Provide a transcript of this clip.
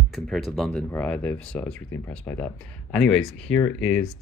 compared to London where I live, so I was really impressed by that. Anyways, here is